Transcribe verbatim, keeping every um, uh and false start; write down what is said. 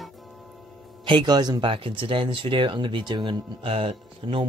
Hey guys, I'm back, and today in this video I'm going to be doing a, uh, a normal